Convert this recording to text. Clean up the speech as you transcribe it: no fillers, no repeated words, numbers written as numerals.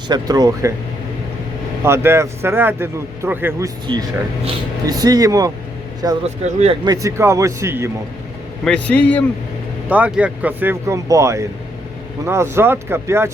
Трохи, а де всередину трохи густіше. І сіємо, зараз розкажу, як ми цікаво сіємо. Ми сіємо так, як косив комбайн. У нас жатка 5.